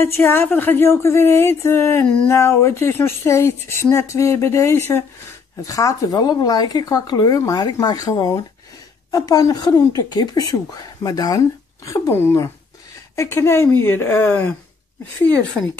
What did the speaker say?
Tja, wat gaat Joke weer eten? Nou, het is nog steeds net weer bij deze. Het gaat er wel op lijken qua kleur, maar ik maak gewoon een pan groente kippensoep. Maar dan gebonden. Ik neem hier 4 van die